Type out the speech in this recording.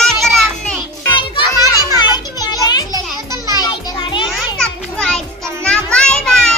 मेरे को हमारे मामा की वीडियो अच्छी लगी हो तो लाइक करना, सब्सक्राइब करना। Bye bye.